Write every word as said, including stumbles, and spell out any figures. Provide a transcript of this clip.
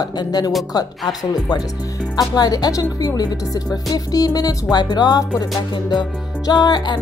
And then it will cut absolutely gorgeous. Apply the etching cream, leave it to sit for fifteen minutes, wipe it off, put it back in the jar, and